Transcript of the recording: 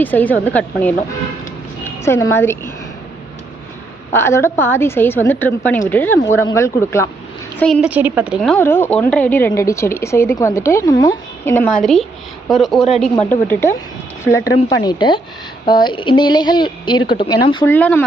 சைஸை வந்து கட் பண்ணிடணும். ஸோ இந்த மாதிரி அதோட பாதி சைஸ் வந்து ட்ரிம் பண்ணி விட்டுட்டு நம்ம உரங்கள் கொடுக்கலாம். ஸோ இந்த செடி பார்த்துட்டிங்கன்னா ஒரு 1.5 அடி 2 அடி செடி. ஸோ இதுக்கு வந்துட்டு நம்ம இந்த மாதிரி ஒரு அடிக்கு மட்டும் விட்டுட்டு ஃபுல்லாக ட்ரிம் பண்ணிவிட்டு இந்த இலைகள் இருக்கட்டும். ஏன்னா ஃபுல்லாக நம்ம